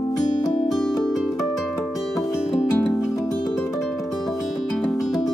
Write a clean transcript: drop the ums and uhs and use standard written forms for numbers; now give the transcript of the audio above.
(no speech)